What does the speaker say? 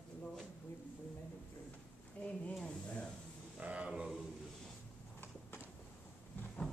The Lord, we made it through. Amen. Amen. Hallelujah.